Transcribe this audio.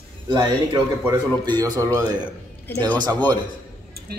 La Eli creo que por eso lo pidió solo de dos sabores.